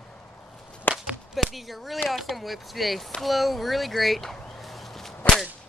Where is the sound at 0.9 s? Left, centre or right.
Left.